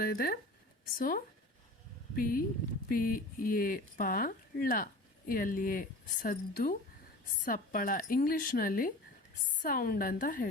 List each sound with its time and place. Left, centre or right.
0.0 s speech: left